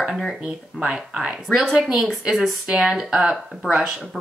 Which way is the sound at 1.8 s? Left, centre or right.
Centre.